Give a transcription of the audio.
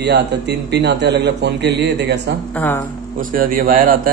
ये आता है, 3 पिन आते हैं अलग अलग फोन के लिए, देख ऐसा। हाँ। उसके बाद ये वायर आता है।